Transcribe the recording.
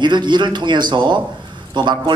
이를 통해서 또 막걸리.